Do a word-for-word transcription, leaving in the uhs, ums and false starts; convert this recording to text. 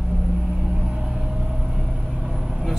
Non